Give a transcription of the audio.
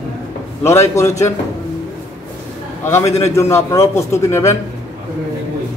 লড়াই করেছেন। আগামী দিনের জন্য আপনারাও প্রস্তুতি নেবেন।